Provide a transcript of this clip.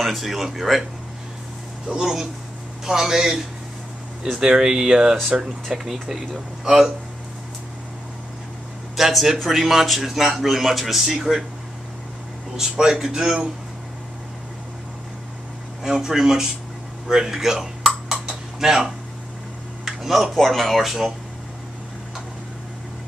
Into the Olympia, right? A little pomade. Is there a certain technique that you do? That's it pretty much. It's not really much of a secret. A little spike of dew. And we're pretty much ready to go. Now, another part of my arsenal.